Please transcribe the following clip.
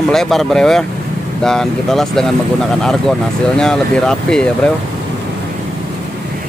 Melebar bro ya. Dan kita las dengan menggunakan argon, hasilnya lebih rapi ya bro.